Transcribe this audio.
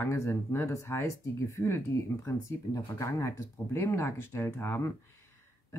Sind. Ne? Das heißt, die Gefühle, die im Prinzip in der Vergangenheit das Problem dargestellt haben,